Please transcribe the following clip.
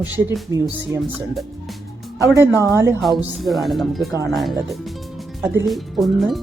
മുഷരിബ് museums ഉണ്ട്. അവിടെ 4 ഹൗസുകളാണ് നമുക്ക് കാണാനുള്ളത്. അതിൽ ഒന്ന്